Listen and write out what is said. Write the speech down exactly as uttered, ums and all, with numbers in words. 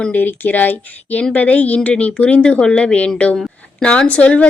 கொண்டிருக்கிறாய் என்பதை இன்று நீ புரிந்து கொள்ள வேண்டும். நான் சொல்வது.